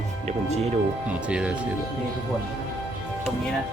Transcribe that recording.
เดี๋ยวผมชี้ให้ดู ชี้เลยชี้เลย นี่ทุกคน ตรงนี้นะ